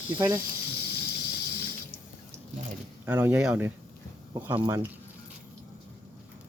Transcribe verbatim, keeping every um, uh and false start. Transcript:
ปิดไฟเลย ได้ดิ อ่ะลองย้ายเอาเลยเพื่อความมัน